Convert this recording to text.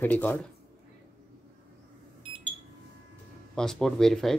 Card, passport verified.